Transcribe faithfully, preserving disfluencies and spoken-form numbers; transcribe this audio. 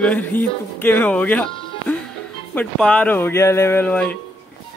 ये तुक्के में हो गया, बट पार हो गया लेवल भाई।